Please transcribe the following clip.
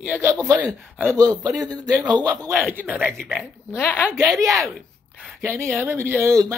Yeah, I got more funny. I got funnier than the whole world. You know that shit, man. I'm Katie Irish. Katie Irish videos.